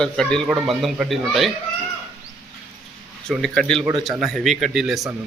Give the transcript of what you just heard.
కడ్డీలు కూడా మందం కడ్డీలు ఉంటాయి. చూడండి, కడ్డీలు కూడా చాలా హెవీ కడ్డీలు వేస్తాం మేము.